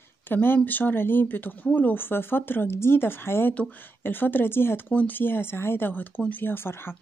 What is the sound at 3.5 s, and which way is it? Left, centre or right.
Speech, left.